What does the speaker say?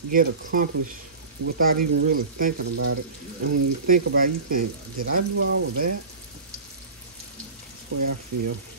get accomplished without even really thinking about it. And when you think about it, you think, did I do all of that? That's the way I feel.